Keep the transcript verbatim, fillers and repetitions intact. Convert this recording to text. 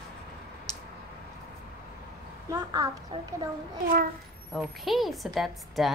मैं आप करके दूंगा। Okay, so that's done.